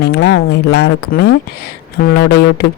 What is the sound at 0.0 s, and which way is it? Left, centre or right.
Speech, left.